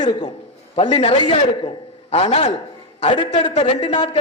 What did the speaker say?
இருக்கும், பள்ளி நிறைய இருக்கும். ஆனால் அடுத்தடுத்த 2 நாட்கள்.